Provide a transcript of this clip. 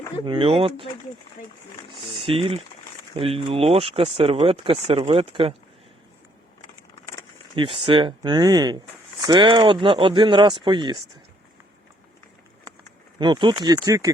Мед, сіль, ложка, серветка, серветка. І все. Ні. Це один раз поїсти. Ну, тут є тільки.